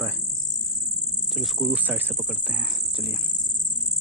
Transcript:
चलो उसको उस साइड से पकड़ते हैं। चलिए।